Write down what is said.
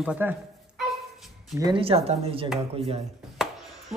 पता है, ये नहीं चाहता मेरी जगह कोई आए।